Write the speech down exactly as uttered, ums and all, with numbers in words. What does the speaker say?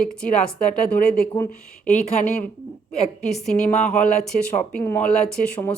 দেখছি রাস্তাটা ধরে। দেখুন, এইখানে একটি সিনেমা হল আছে, শপিং মল আছে, সমস্ত।